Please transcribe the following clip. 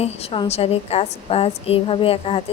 সংসারে কাজ বাজ এইভাবে একা হাতে।